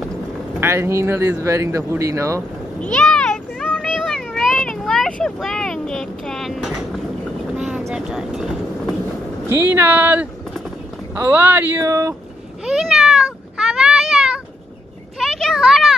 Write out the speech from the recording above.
And Hinal is wearing the hoodie now. Yeah, it's not even raining. Why is she wearing it? And my hands are dirty. Hinal, how are you? Hinal, how are you? Take your hood off.